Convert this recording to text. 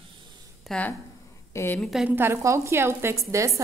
Tá? Me perguntaram qual que é o tex dessa